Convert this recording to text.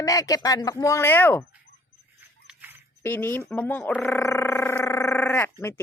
แม่เก็บอันบักม่วงเร็ว ปีนี้มะม่วงแรดไม่ติด